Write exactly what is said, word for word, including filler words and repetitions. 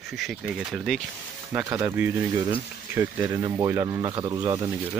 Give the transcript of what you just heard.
Şu şekle getirdik. Ne kadar büyüdüğünü görün. Köklerinin boylarının ne kadar uzadığını görün.